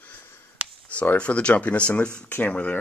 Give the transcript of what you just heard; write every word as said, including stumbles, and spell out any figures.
Sorry for the jumpiness in the camera there.